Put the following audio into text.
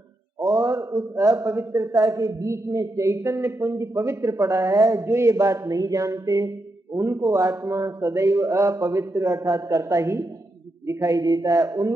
और उस अपवित्रता के बीच में चैतन्य पुंज पवित्र पड़ा है। जो ये बात नहीं जानते उनको आत्मा सदैव अपवित्र अर्थात करता ही दिखाई देता है।